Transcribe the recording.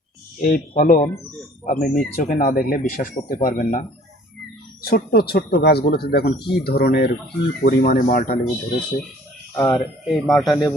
এই ফলন আপনি নিজ চোখে না দেখলে বিশ্বাস করতে পারবেন না। ছোট্ট ছোট্ট গাছগুলোতে দেখুন কি ধরনের, কি পরিমাণে মালটা লেবু ধরেছে। আর এই মালটা লেবু।